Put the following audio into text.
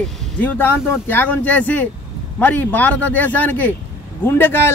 జీవితాంతం త్యాగం చేసి మరి భారతదేశానికి గుండెకాయ.